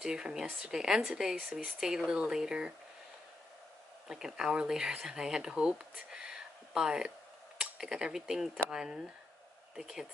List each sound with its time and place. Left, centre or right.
0.0 s speech: centre
4.1 s speech: centre